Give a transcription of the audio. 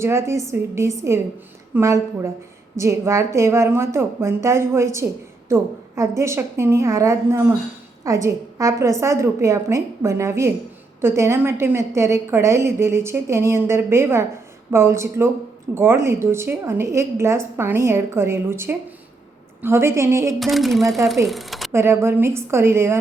Gujarati sweet dish એવી માલપુડા, જે વાર તહેવારમાં તો બનતા જ હોય છે. તો આદ્યશક્તિની આરાધનામાં આજે આ પ્રસાદ રૂપે આપણે બનાવીએ. તો તેના માટે મેં અત્યારે કઢાઈ લીધેલી છે, તેની અંદર 2 બાઉલ જેટલો ગોળ લીધો છે અને 1 ગ્લાસ પાણી એડ કરેલું છે. હવે તેને એકદમ ધીમા તાપે બરાબર મિક્સ કરી લેવાનું.